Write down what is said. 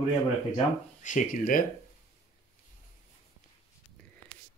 Buraya bırakacağım. Bu şekilde.